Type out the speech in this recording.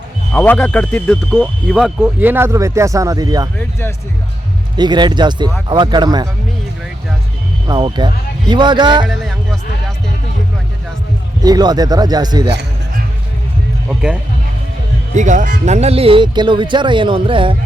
ಅವಾಗ ಕಟ್ತಿದ್ದಕ್ಕೂ ಇವಾಗಕ್ಕೂ ಏನಾದರೂ ವ್ಯತ್ಯಾಸ ಅನ್ನೋದಿದೆಯಾ? ರೇಟ್ ಜಾಸ್ತಿ ಈಗ. ಈಗ ರೇಟ್ ಜಾಸ್ತಿ, ಅವಾಗ ಕಡಿಮೆ. ಕಮ್ಮಿ, ಈಗ ರೇಟ್ ಜಾಸ್ತಿ. ಹಾಂ, ಓಕೆ. ಇವಾಗ ಬೆಲೆಗಳೆಲ್ಲ ಹೆಂಗ್ ವಸ್ತು ಜಾಸ್ತಿ ಆಯಿತು, ಈಗಲೂ ಹಂಗೆ ಜಾಸ್ತಿ. ಈಗಲೂ ಅದೇ ಥರ ಜಾಸ್ತಿ ಇದೆ. ಓಕೆ, ಈಗ ನನ್ನಲ್ಲಿ ಕೆಲವು ವಿಚಾರ ಏನು ಅಂದರೆ.